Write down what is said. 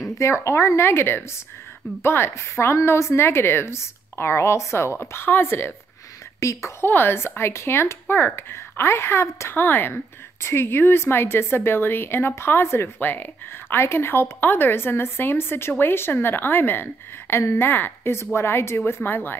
There are negatives, but from those negatives are also a positive. Because I can't work, I have time to use my disability in a positive way. I can help others in the same situation that I'm in, and that is what I do with my life.